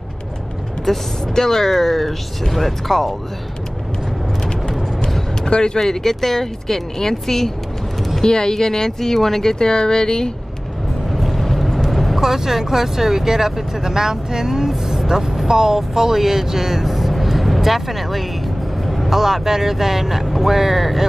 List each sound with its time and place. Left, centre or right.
0.9 s speech: centre
1.2 s speech: centre
5.5 s speech: left
5.8 s speech: centre
8.2 s speech: left
11.1 s vehicle: centre
12.2 s speech: centre
14.7 s speech: centre